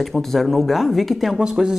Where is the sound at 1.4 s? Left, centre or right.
Centre.